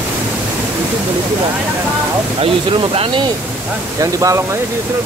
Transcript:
Itu boleh juga. Ayo Yusril mau berani. Yang di balong aja si Yusril.